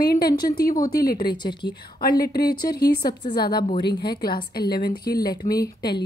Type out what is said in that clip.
Main tension थी वो थी लिटरेचर की, और लिटरेचर ही सबसे ज़्यादा बोरिंग है क्लास 11th की, let me tell.